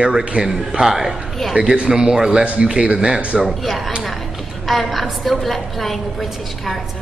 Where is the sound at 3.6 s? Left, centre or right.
Centre.